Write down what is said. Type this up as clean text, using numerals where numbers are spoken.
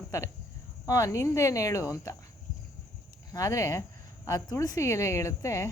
ನೋಡ್ತಾರೆ, ಹಾಂ, ನಿಂದೇನು ಹೇಳು ಅಂತ. ಆದರೆ ಆ ತುಳಸಿ ಎಲೆ ಹೇಳುತ್ತೆ.